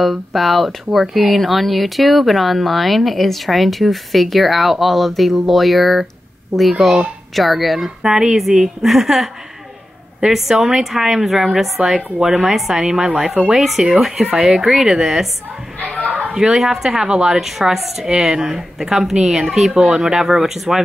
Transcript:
About working on YouTube and online is trying to figure out all of the lawyer legal jargon. Not easy. There's so many times where I'm just like, what am I signing my life away to if I agree to this? You really have to have a lot of trust in the company and the people and whatever, which is why I'm